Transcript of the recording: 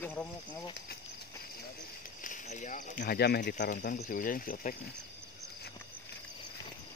Yang remuk ngapa? Ngahaja meh ditaronton ku si Ujang si Otek.